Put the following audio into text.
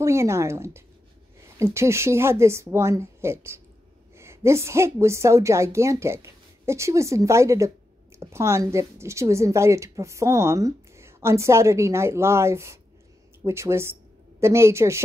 In Ireland until she had this one hit. This hit was so gigantic that she was invited to perform on Saturday Night Live, which was the major show.